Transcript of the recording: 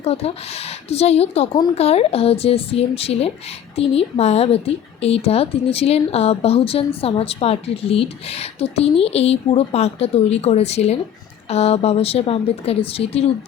কথা। তো যাই হোক, তখনকার যে সিএম ছিলেন তিনি মায়াবতী, এইটা তিনি ছিলেন বহুজন সমাজ পার্টির লিড। তো তিনি এই পুরো পার্কটা তৈরি করেছিলেন বাবা সাহেব আম্বেদকরের স্মৃতির।